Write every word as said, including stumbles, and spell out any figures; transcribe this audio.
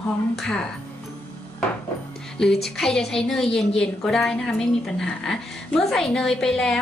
ห้องค่ะ หรือใครจะใช้เนยเย็นๆก็ได้นะคะไม่มีปัญหา เมื่อใส่เนยไปแล้ว